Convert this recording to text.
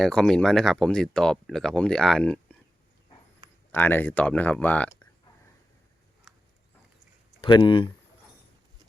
คอมเมนต์มานะครับ ผมสิตอบแล้วก็ผมสิอ่าน อ่านแล้วสิตอบนะครับว่า เพิ่น